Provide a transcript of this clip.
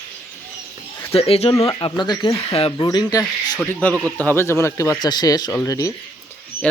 তো এই জন্য আপনাদেরকে ব্রুডিংটা সঠিকভাবে করতে হবে। যেমন একটি বাচ্চা শেষ অলরেডি।